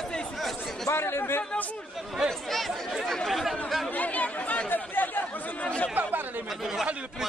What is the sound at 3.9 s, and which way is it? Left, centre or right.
Chatter, left.